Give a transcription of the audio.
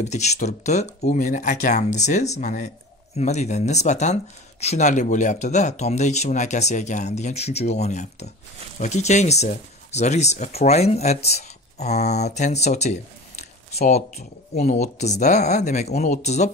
Bitta kishi turibdi, u meni akam desangiz, mana nima deydi, nisbatan tushunarli bo'lyapti-da, tomdagi kishi uni akasi ekan degan tushuncha uyg'onyapti. Yoki keyingisi, there is a train at 10:30. Soat 10:30da, demak 10:30da.